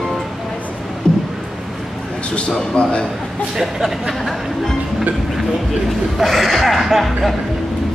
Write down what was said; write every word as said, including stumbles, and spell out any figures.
Thanks for stopping by.